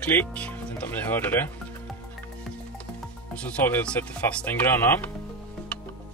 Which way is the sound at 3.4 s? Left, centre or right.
Centre.